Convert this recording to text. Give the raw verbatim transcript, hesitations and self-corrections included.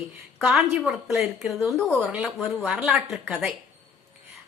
காஞ்சிபுரத்தில் இருக்கிறது வந்து ஒரு ஒரு வரலாற்று கதை.